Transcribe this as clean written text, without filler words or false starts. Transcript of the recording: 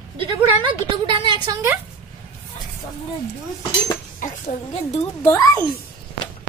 দুটো বুট আনো, দুটো বুট আনো একসঙ্গে। একসঙ্গে দু তিন, একসঙ্গে দু ভাই।